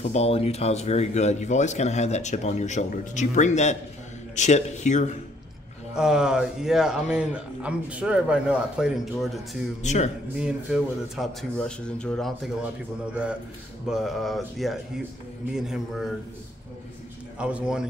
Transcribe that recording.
Football in Utah is very good. You've always kind of had that chip on your shoulder. Did you bring that chip here? Yeah, I mean, I'm sure everybody know I played in Georgia too. Me and Phil were the top two rushers in Georgia. I don't think a lot of people know that, but yeah, me and him were. I was one.